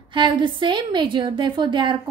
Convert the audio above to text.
have the same measure, therefore they are